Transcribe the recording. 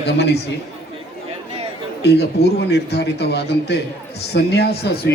ಗಮನಿಸಿ, ಈಗ ಪೂರ್ವ ನಿರ್ಧಾರಿತವಾದಂತೆ ಸನ್ಯಾಸ.